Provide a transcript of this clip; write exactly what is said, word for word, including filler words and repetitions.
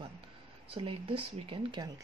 one. So like this we can calculate.